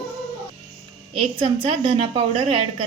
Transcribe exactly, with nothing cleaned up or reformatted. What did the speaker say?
एक चमचा धना पावडर ॲड.